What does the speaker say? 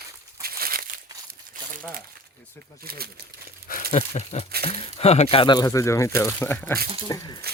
কাঁঠাল আছে জমিতে।